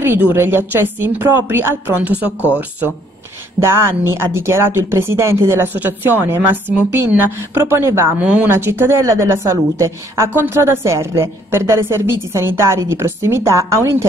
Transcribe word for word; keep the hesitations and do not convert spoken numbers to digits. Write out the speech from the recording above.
Ridurre gli accessi impropri al pronto soccorso. Da anni, ha dichiarato il presidente dell'associazione Massimo Pinna, proponevamo una cittadella della salute a Contrada Serre per dare servizi sanitari di prossimità a un'intera